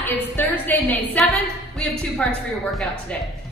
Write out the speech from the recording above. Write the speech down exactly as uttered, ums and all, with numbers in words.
It's Thursday, May seventh. We have two parts for your workout today.